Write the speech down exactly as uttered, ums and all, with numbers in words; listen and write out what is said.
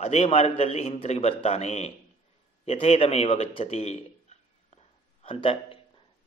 ಅದೇ ಮಾರ್ಗದಲ್ಲಿ ಹಿಂತಿರುಗಿ ಬರ್ತಾನೆ. ಯಥೇತಮೇವ ಗಚ್ಚತಿ ಅಂತ.